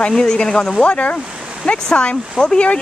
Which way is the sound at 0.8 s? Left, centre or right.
Left.